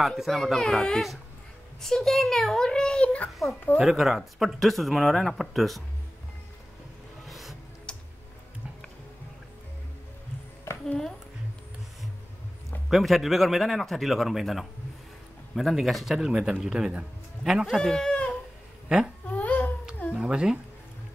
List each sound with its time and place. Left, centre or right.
0.0 s a child's voice: centre
3.7 s speech: centre
7.2 s music: centre
7.9 s tick-tock: centre
10.9 s a sound: centre
12.9 s speech: centre
17.7 s speech: centre
18.9 s speech: centre
19.3 s babbling: left
20.2 s speech: centre